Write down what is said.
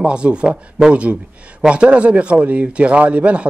محذوفة موجوبي. واحترز بقوله غالبا.